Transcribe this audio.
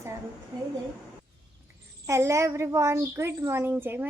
સારું થઈ જાય. Hello everyone, good morning, જય.